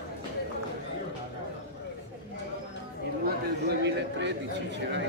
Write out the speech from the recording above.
Il Model 2013 ce l'hai.